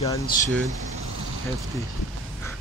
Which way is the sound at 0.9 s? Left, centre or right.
Right.